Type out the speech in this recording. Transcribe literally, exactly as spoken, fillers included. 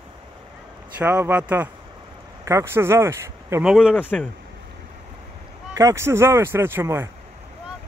Ćao, Vata. Kako se zoveš? Jel mogu da ga snimim? Kako se zoveš, srećo moja?